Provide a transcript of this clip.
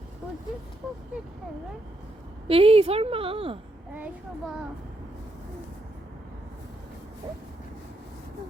뭐지? 혹시 개를? 에이, 설마. 에이, 줘봐.